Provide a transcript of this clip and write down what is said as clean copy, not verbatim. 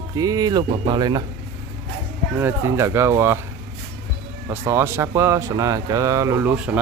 Tib lub pag pag li no. Txiv ntxawm nkawd ua los xov ob sab puag saum no, cov luv luv saum no.